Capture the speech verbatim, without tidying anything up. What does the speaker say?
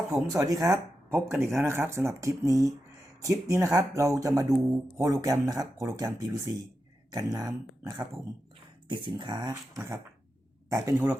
ผมสวัสดีครับ พบกันอีกแล้วนะครับสำหรับคลิปนี้ คลิปนี้นะครับเราจะมาดูโฮโลแกรมนะครับโฮโลแกรม พี วี ซี กันน้ำนะครับผม ติดสินค้านะครับ แต่เป็นโฮโล